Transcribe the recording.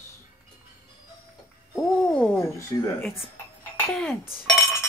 Ooh. Did you see that? It's bent.